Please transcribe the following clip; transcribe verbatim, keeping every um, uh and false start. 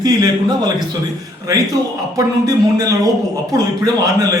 లేకుండా వాళ్ళకి ఇస్తుంది. రైతు అప్పటి నుండి మూడు నెలల లోపు, అప్పుడు ఇప్పుడేమో ఆరు నెలలు.